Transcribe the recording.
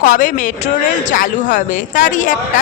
কবে metro rail চালু হবে তারই একটা।